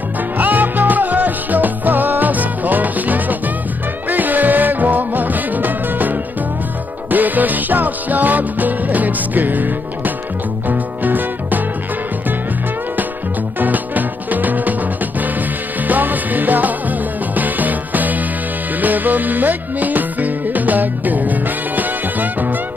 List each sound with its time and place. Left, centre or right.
0.4 s music: right
13.6 s music: right